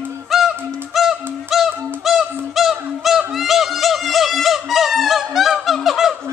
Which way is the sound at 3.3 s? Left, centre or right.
Centre.